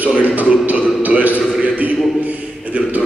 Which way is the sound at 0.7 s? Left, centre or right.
Right.